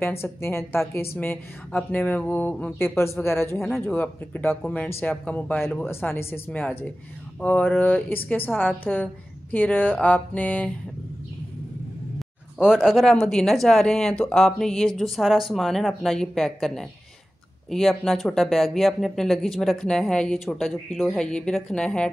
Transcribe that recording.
पहन सकते हैं ताकि इसमें अपने में वो पेपर्स वगैरह जो है ना, जो आपके डॉक्यूमेंट्स है, आपका मोबाइल, वो आसानी से इसमें आ जाए। और इसके साथ फिर आपने, और अगर आप मदीना जा रहे हैं तो आपने ये जो सारा सामान है ना अपना, ये पैक करना है। ये अपना छोटा बैग भी आपने अपने लगेज में रखना है, ये छोटा जो पिलो है ये भी रखना है।